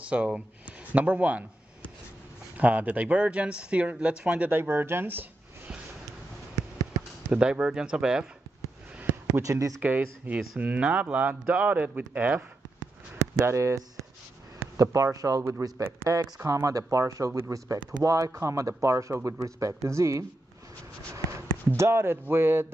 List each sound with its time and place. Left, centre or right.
0.0 s speech: centre
2.5 s speech: right
4.5 s speech: right
6.5 s a sound: right
7.3 s speech: centre
9.4 s speech: right
9.8 s speech: right
13.2 s speech: right
14.8 s speech: right
16.2 s speech: right